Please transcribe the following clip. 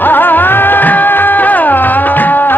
(no speech)